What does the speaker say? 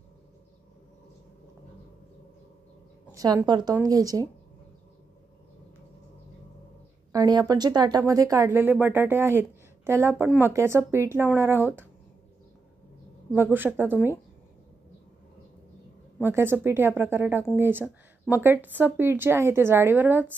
छान परतवून घ्यायचे. आणि आपण जे ताटामध्ये काढलेले बटाटे आहेत त्याला आपण मक्याचं पीठ लावणार आहोत. बघू शकता तुम्ही, मक्याचं पीठ या प्रकारे टाकून घ्यायचं. मक्याचं पीठ जे आहे ते जाळीवरच.